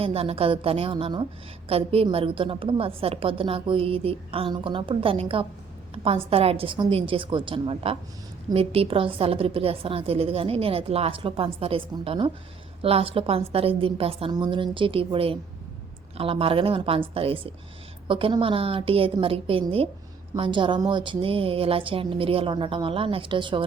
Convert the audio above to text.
నేను దాన్ని కదుపుతూనే ఉన్నాను. కదిపి మరుగుతున్నప్పుడు మరి సరిపోద్ది నాకు ఇది అనుకున్నప్పుడు దాన్ని ఇంకా పంచదార యాడ్ చేసుకొని దించేసుకోవచ్చు అనమాట. మీరు టీ ప్రాసెస్ ఎలా ప్రిపేర్ చేస్తారో నాకు తెలియదు, కానీ నేనైతే లాస్ట్లో పంచదార వేసుకుంటాను. లాస్ట్లో పంచదార వేసి దింపేస్తాను. ముందు నుంచి టీ పొడి అలా మరగనే మన పంచదార వేసి, ఓకేనా. మన టీ అయితే మరిగిపోయింది, మంచి అరోమా వచ్చింది. ఇలా చేయండి మిరియాలు ఉండటం వల్ల. Next sugar.